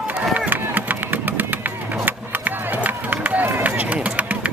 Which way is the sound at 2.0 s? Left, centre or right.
Right.